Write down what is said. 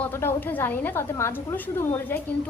কতটা ওঠে জানি না, তাতে মাছগুলো শুধু মরে যায়। কিন্তু।